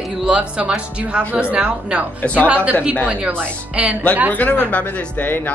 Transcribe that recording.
You love so much. Do you have those now? No. It's you have the people in your life. And like, we're gonna remember this day not